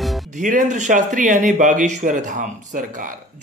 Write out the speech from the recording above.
धीरेन्द्र शास्त्री यानी बागेश्वर धाम सरकार।